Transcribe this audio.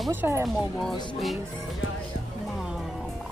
I wish I had more wall space. Mom.